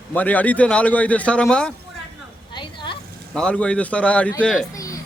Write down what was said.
మరి అడిగితే 4, 5 ఇస్తారమ్మా? 4, 5 ఇస్తారా అడిగితే?